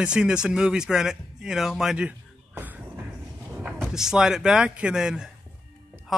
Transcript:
I've seen this in movies, granted, you know, mind you. Just slide it back and then.